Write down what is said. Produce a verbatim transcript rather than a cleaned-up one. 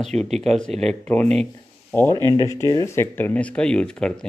Pharmaceuticals, electronic और industrial sector में इसका यूज करते हैं।